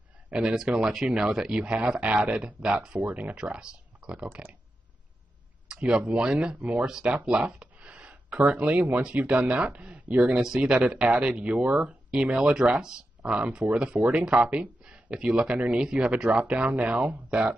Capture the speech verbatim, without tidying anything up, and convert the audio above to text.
And then it's gonna let you know that you have added that forwarding address. Click OK. You have one more step left. Currently, once you've done that, you're gonna see that it added your email address, um, for the forwarding copy. If you look underneath, you have a drop down now that